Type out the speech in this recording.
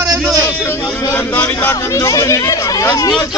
Ընտանի տակ ընկնողներ էլի կան։